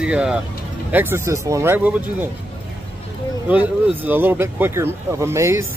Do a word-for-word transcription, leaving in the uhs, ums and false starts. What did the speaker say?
The uh, Exorcist one, right? What would you think? It was, it was a little bit quicker of a maze.